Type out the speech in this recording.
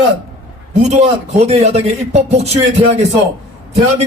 무도한 거대 야당의 입법 폭주에 대항해서 대한민국.